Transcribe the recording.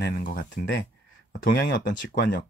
것 같은데 동양의 어떤 직관력.